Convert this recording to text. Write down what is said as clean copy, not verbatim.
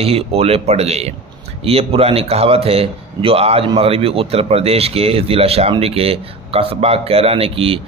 ही ओले पड़ गए। ये पुरानी कहावत है जो आज मगरबी उत्तर प्रदेश के ज़िला शामली के कस्बा कैराना की।